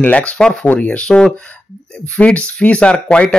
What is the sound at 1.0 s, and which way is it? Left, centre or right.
Speech, centre.